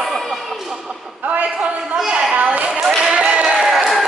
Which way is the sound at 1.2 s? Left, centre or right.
Right.